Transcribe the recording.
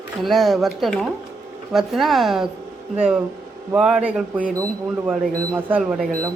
நல்லா வற்றணும். வற்றினா இந்த வாடைகள் போயிடும், பூண்டு வாடைகள், மசால் வாடைகள்லாம்.